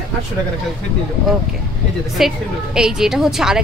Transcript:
800 টাকা রাখা সেট নিলে। ওকে, সেট। এই যে এটা হচ্ছে আরেক।